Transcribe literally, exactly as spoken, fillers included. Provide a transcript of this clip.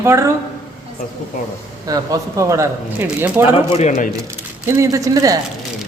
Powder? పసుపు powder. పసుపు powder. ఏం పౌడర్? పొడి అన్న ఇది. ఏంది ఇంత చిన్నదే?